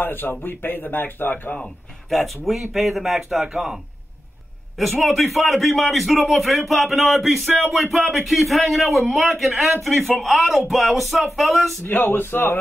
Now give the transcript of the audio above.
It's on WePayTheMax.com. That's WePayTheMax.com. It's 103.5 The Beat, Miami's new number one for hip-hop and R&B. Soundboy Pop and Keith hanging out with Mark and Anthony from Autobuy. What's up, fellas? Yo, what's up?